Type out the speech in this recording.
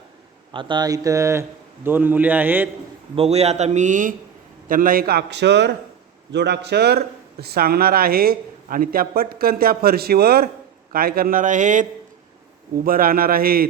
आता इथं दोन मुले आहेत. बघूया, आता मी त्यांना एक अक्षर, जोडाक्षर सांगणार आहे आणि त्या पटकन त्या फरशीवर काय करणार आहेत? उभं राहणार आहेत.